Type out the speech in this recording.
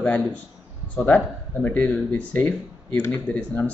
Values, so that the material will be safe even if there is an.